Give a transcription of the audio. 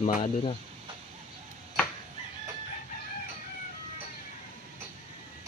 Kalmado na.